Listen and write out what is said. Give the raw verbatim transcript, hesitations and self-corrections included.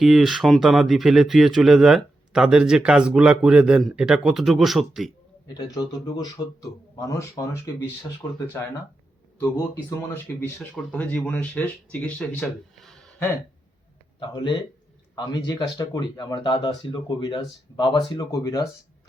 কি সন্তানাদি ফেলে থুয়ে চলে যায়, তাদের যে কাজগুলা করে দেন, এটা কতটুকু সত্যি? এটা যতটুকু সত্য, মানুষ মানুষকে বিশ্বাস করতে চায় না, তবুও কিছু মানুষকে বিশ্বাস করতে হয় জীবনের শেষ চিকিৎসা হিসাবে। হ্যাঁ, তাহলে আমি যে কাজটা করি, আমার দাদা ছিল কবিরাজ, বাবা ছিল কবিরাজ।